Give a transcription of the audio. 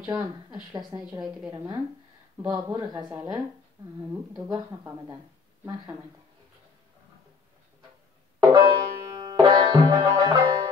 Jon ashulasini ijro etib beraman. Bobur g'azali, Dugoh maqomidan. Marhamat.